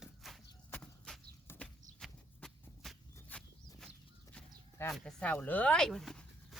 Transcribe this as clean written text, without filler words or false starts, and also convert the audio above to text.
ตามแต่เช้าเลย